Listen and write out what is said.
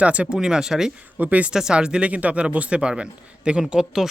আছে পূর্ণিমা শাড়ি, ওই পেজটা সার্চ দিলে কিন্তু আপনারা বুঝতে পারবেন। দেখুন কত